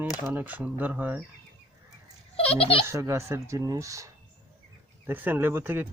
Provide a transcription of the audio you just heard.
অনেক সুন্দর হয়, নিজস্ব গাছের জিনিস। দেখছেন লেবু থেকে।